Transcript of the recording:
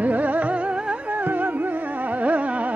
(no speech)